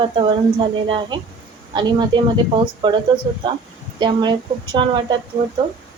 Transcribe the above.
वातावरण झालेलं आहे आणि मध्ये मध्ये पाऊस पडतच होता, त्यामुळे खूप छान वाटत होतं.